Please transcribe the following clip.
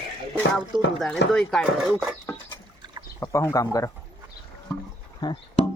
આવતું હતું તાણે ધોઈ કાઢ્યું. પપ્પા શું કામ કરો? હે?